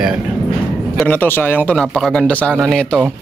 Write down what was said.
Ayan. Pero na to, sayang to, napakaganda sana nito.